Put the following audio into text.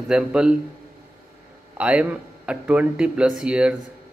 Example, I am a 20 plus years.